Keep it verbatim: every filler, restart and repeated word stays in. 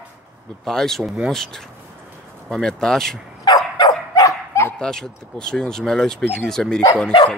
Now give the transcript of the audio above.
Do Tyson, monstro, com a Metasha. A Metasha possui um dos melhores pedigrees americanos.